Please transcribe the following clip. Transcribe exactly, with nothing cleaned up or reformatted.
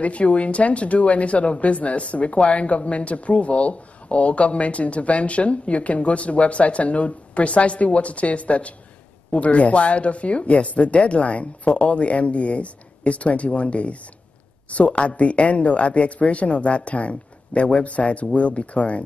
If you intend to do any sort of business requiring government approval or government intervention, you can go to the website and know precisely what it is that will be Yes. required of you. Yes, the deadline for all the M D As is twenty-one days. So at the end of, at the expiration of that time, their websites will be current.